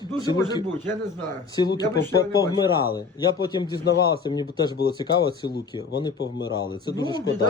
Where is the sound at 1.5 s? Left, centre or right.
Centre.